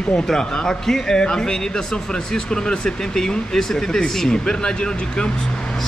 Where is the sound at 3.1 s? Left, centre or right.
Centre.